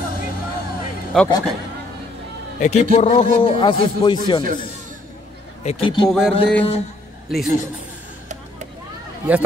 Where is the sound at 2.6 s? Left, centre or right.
Left.